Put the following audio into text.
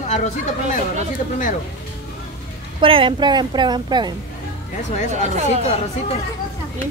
Arrocito primero, arrocito primero. Prueben, prueben, prueben, prueben. Eso, arrocito, arrocito.